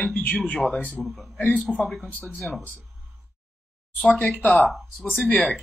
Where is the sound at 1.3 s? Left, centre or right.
Left.